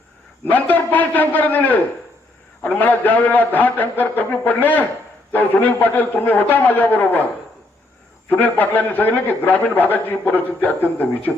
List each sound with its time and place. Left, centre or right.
0.5 s a man's voice: left
8.3 s a man's voice: left